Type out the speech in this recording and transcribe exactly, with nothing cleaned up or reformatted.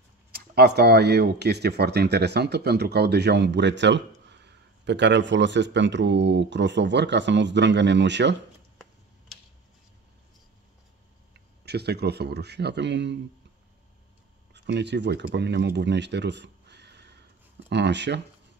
Asta e o chestie foarte interesantă pentru că au deja un burețel pe care îl folosesc pentru crossover ca să nu zdrângăne în ușă. Și ăsta e crossover-ul. Și avem un... Spuneți-i voi că pe mine mă bufnește râsul. Așa.